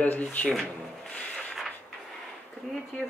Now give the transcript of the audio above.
Неразличимыми. Третье.